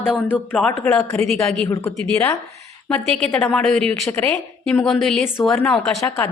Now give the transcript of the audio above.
ಒಂದು ಪ್ಲಾಟ್ಗಳ ಖರೀದಿಗಾಗಿ ಹುಡುಕುತ್ತಿದ್ದೀರಾ? ಮತ್ತೇಕೆ ತಡ ಮಾಡುವಿರಿ ವೀಕ್ಷಕರೇ? ನಿಮಗೊಂದು ಇಲ್ಲಿ ಸುವರ್ಣ ಅವಕಾಶ.